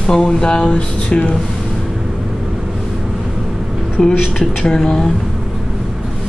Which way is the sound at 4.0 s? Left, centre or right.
Centre.